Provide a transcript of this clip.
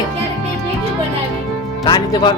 ક્યારેક બે ભેગી બનાવી. કાની તો.